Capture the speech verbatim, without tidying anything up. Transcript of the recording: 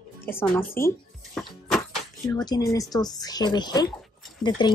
Que son así. Luego tienen estos G B G de treinta.